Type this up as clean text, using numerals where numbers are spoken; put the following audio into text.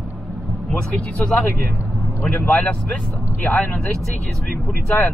Muss richtig zur Sache gehen. Und im Weilerswist, die 61 ist wegen Polizei.